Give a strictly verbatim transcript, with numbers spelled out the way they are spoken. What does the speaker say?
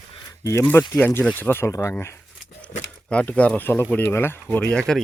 எண்பத்தி அஞ்சு லட்ச ரூபா சொல்கிறாங்க. காட்டுக்காரர் சொல்லக்கூடிய விலை ஒரு ஏக்கர்.